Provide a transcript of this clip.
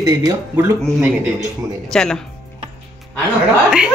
ଦେଇଦିଅ ଗୁଡଲୁ, ନେଇକି ଦେଇଦିଅ। ମୁଁ ନେଇଯାଉଛି। ଚାଲ। ଆଣ।